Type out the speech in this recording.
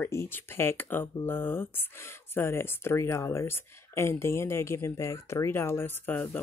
Each pack of Luvs, so that's $3. And then they're giving back $3 for the